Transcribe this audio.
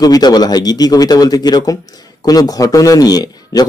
কবিতা বলা হয়। গীতি কবিতা বলতে কিরকম? কোনো ঘটনা নিয়ে যখন